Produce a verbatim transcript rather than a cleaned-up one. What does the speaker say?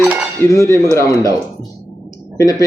ഇരുന്നൂറ്റി അമ്പത് ഗ്രാം ഉണ്ടാവും. പിന്നെ.